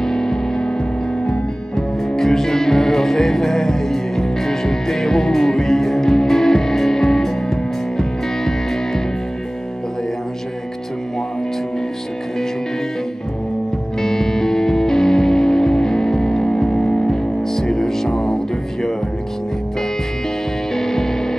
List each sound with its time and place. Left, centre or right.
0.0 s music: centre
1.2 s music: left
2.1 s music: centre
14.0 s music: centre
20.7 s music: centre